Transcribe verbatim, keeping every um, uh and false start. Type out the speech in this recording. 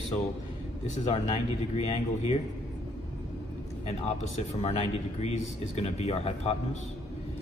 So this is our ninety degree angle here, and opposite from our ninety degrees is gonna be our hypotenuse.